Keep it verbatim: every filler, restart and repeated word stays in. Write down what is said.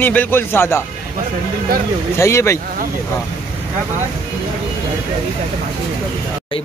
नहीं, बिल्कुल सादा। सही है भाई। हाँ।